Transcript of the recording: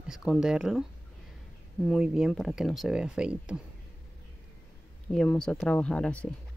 Esconderlo muy bien para que no se vea feíto. Y vamos a trabajar así.